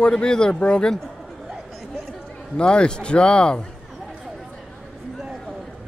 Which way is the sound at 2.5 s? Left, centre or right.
Centre.